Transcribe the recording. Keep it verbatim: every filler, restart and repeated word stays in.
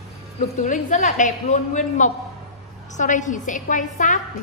Đục tứ linh rất là đẹp luôn, nguyên mộc. Sau đây thì sẽ quay sát để